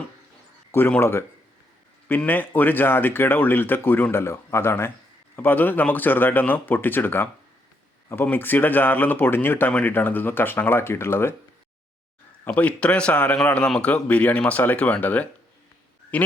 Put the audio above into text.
കുരുമുളക്, പിന്നെ ഒരു ജാതിക്കയുടെ ഉള്ളിലത്തെ കുരു ഉണ്ടല്ലോ, അതാണ്. അപ്പോൾ അത് നമുക്ക് ചെറുതായിട്ടൊന്ന് പൊട്ടിച്ചെടുക്കാം. അപ്പോൾ മിക്സിയുടെ ജാറിലൊന്ന് പൊടിഞ്ഞ് കിട്ടാൻ വേണ്ടിയിട്ടാണ് ഇതൊന്ന് കഷ്ണങ്ങളാക്കിയിട്ടുള്ളത്. അപ്പോൾ ഇത്രയും സാധനങ്ങളാണ് നമുക്ക് ബിരിയാണി മസാലയ്ക്ക് വേണ്ടത്. ഇനി